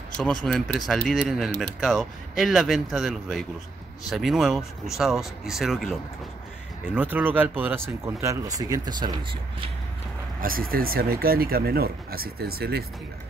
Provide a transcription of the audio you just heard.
Somos una empresa líder en el mercado en la venta de los vehículos seminuevos, usados y 0 kilómetros. En nuestro local podrás encontrar los siguientes servicios: asistencia mecánica menor, asistencia eléctrica,